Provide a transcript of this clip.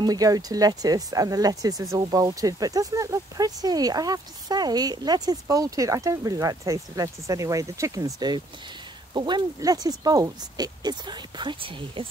We go to lettuce and the lettuce is all bolted, but doesn't it look pretty? I have to say, lettuce bolted, I don't really like the taste of lettuce anyway, the chickens do. But when lettuce bolts, it's very pretty.